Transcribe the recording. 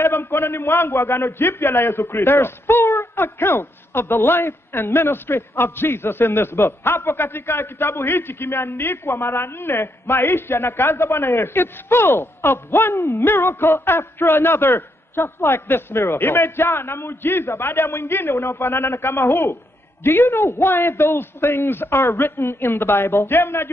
Mkononi mwangu Agano Jipya la Yesu Kristo. There's four accounts of the life and ministry of Jesus in this book. Hapo katika kitabu hichi kimeandikwa mara nne maisha na kazi za Bwana Yesu. It's full of one miracle after another, just like this miracle. Imejaa na muujiza baada ya mwingine unaofanana na kama huu. Do you know why those things are written in the Bible? Je, mnajua?